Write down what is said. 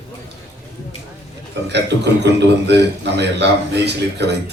தன் கட்டுக்குள் கொண்டு வந்து நம்மை எல்லாம் மெய் சிலிர்க்க வைத்து.